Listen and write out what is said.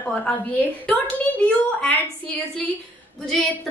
और अब ये totally new and seriously मुझे।